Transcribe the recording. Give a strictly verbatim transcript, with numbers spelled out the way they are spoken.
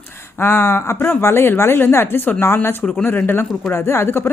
அப்புறம் வளையல் வளையல் வந்து அட்லீஸ்ட் ஒரு நாலு நாச்சு கொடுக்கணும், ரெண்டெல்லாம் கொடுக்கக்கூடாது. அதுக்கப்புறம்.